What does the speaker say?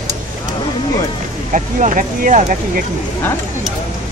Kaki bang, kaki lah, kaki, kaki. Ha?